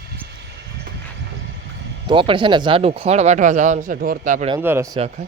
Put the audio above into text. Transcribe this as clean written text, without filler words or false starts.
તો આપણે છે ને જાડું ખડ વાટવા જવાનું છે. ઢોર તો આપણે અંદર જ છે આખા.